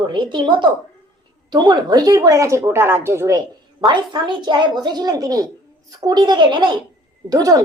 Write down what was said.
রীতিমতো তুমুল হইচই পড়ে গেছে গোটা রাজ্য জুড়ে। বাড়ির সামনে চেয়ারে বসেছিলেন তিনি। স্কুটি থেকে নেমে দুজন।